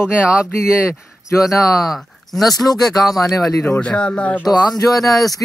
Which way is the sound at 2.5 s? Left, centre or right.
Left.